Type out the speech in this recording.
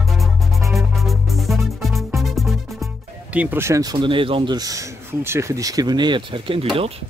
10% van de Nederlanders voelt zich gediscrimineerd. Herkent u dat?